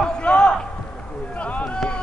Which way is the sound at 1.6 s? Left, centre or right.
Centre.